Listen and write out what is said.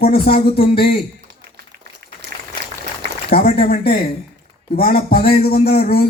కొనసాగుతుంది. కాబట్టి ఏమంటే ఇవాళ 1500 రోజులు.